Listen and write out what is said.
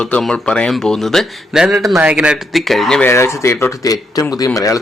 നമ്മൾ പറയാൻ പോകുന്നത്. ലാലേട്ടൻ നായകനായിട്ടെത്തി കഴിഞ്ഞ വ്യാഴാഴ്ച തിയേറ്ററിലെത്തിയ ഏറ്റവും പുതിയ മലയാള